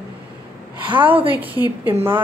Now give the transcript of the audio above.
How they keep